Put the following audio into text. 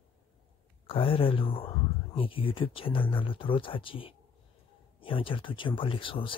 ག་ར་ལུ་ངེ་གི་ཡུ་ཊུབ་ཆེ་ནལ་ནང་ལུ་དོ་རུང་ཚར་གཅིག་ཡང་བསྐྱར་དུ་བྱོན་པ་ལེགས་སོ་ཟེར།